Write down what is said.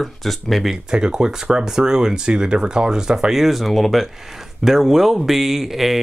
Just maybe take a quick scrub through and see the different colors and stuff I use in a little bit. There will be a